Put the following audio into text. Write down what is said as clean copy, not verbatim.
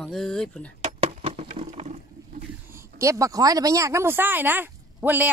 องเอ้ย พุ้นน่ะ เก็บบักหอยน่ะไปยากนำผู้ชายนะ ว่าแล้